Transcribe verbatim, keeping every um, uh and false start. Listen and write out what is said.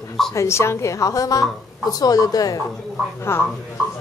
很香甜，好喝吗？不错就对了。好。